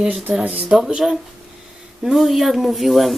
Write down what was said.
Że teraz jest dobrze. No i jak mówiłem,